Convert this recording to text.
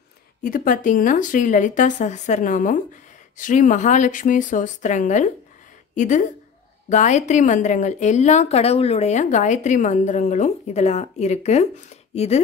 இது பார்த்திங்கன்னா ஸ்ரீ லலிதா சஹஸ்ரநாமம், ஸ்ரீ மகாலட்சுமி சோஸ்திரங்கள், இது காயத்ரி மந்திரங்கள். எல்லா கடவுளுடைய காயத்ரி மந்திரங்களும் இதில் இருக்குது. இது.